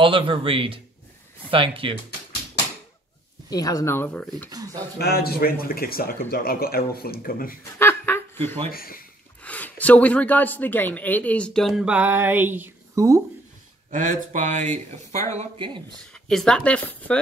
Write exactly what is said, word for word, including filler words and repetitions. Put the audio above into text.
Oliver Reed, thank you. He has an Oliver Reed. Uh, just wait until the Kickstarter comes out. I've got Errol Flynn coming. Good point. So with regards to the game, it is done by who? Uh, it's by Firelock Games. Is that their first?